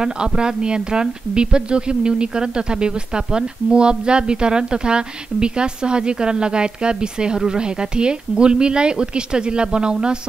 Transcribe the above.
अपराध नियन्त्रण, विपद जोखिम न्यूनीकरण तथा व्यवस्थापन, मुआब्जा वितरण तथा विकास सहजीकरण लगायतका विषयहरू रहेका थिए। गुल्मीलाई उत्कृष्ट जिल्ला बनाउन।